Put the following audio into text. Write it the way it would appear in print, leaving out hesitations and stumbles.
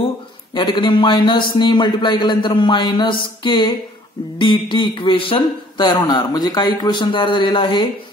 या ठिकाणी मायनसनी मल्टिप्लाय केल्यानंतर minus k dt equation तयार होणार. म्हणजे काय इक्वेशन तयार झालेलं आहे?